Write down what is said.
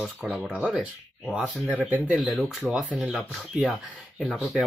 Colaboradores. O hacen de repente el deluxe, lo hacen en la propia.